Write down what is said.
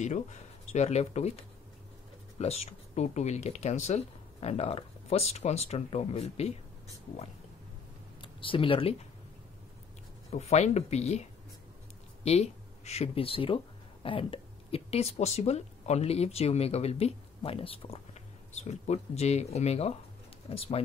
0, so we are left with plus 2. 2 2 will get cancelled and our first constant term will be 1. Similarly, to find b, a should be 0, and it is possible only if j omega will be minus 4. So we'll put j omega as minus.